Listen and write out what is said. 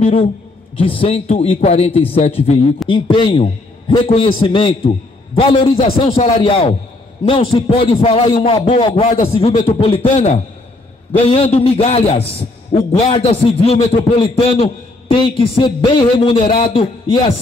Número de 147 veículos. Empenho, reconhecimento, valorização salarial. Não se pode falar em uma boa Guarda Civil Metropolitana ganhando migalhas. O Guarda Civil Metropolitano tem que ser bem remunerado e